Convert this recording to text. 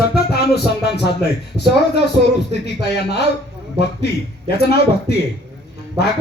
सतत अनुसंधान साधलंय. सहज स्वरूप स्थिती तया नाव भक्ती, याचं नाव भक्ती आहे.